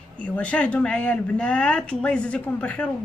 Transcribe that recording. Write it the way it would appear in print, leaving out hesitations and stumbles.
ايوا شاهدوا معايا البنات، الله يجزيكم بخير.